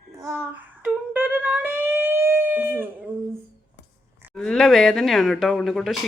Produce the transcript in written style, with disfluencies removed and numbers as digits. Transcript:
ടുണ്ടരനാണേ. നല്ല വേദനയാണ് കേട്ടോ ഉണ്ണിക്കുട്ടൻ.